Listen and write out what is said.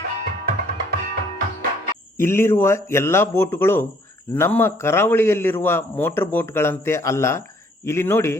ಇಲ್ಲಿರುವ ಎಲ್ಲ ಬೋಟ್ಗಳು ನಮ್ಮ ಕರಾವಳಿಯಲ್ಲಿರುವ ಮೋಟರ್ ಬೋಟ್ಗಳಂತೆ ಅಲ್ಲ. ಇಲ್ಲಿ ನೋಡಿ.